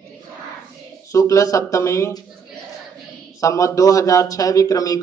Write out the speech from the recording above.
शुक्ल सप्तमी संवत 2006 विक्रमी।